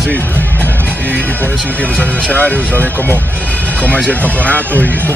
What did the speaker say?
Y poder sentir los adversarios, saber cómo es el campeonato y